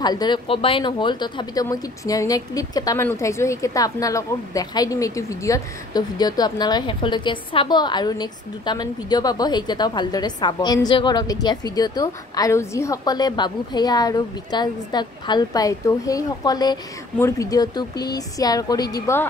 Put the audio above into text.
ভালদৰে ক'বাই নহ'ল, তথাপিতো মই কি ধুনীয়া ধুনীয়া ক্লিপ কেইটামান উঠাইছোঁ, সেইকেইটা আপোনালোকক দেখাই দিম এইটো ভিডিঅ'ত। তো ভিডিঅ'টো আপোনালোকে শেষলৈকে চাব আৰু নেক্সট দুটামান ভিডিঅ' পাব, সেইকেইটাও ভালদৰে চাব, এনজয় কৰক এতিয়া ভিডিঅ'টো। আৰু যিসকলে বাবু ভাইয়া আৰু বিকাশ দাক ভাল পায়, তো সেইসকলে মোৰ ভিডিঅ'টো প্লিজ শ্বেয়াৰ কৰি দিব।